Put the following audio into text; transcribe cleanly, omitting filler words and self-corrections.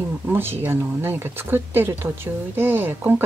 もし何か作ってる途中で今回。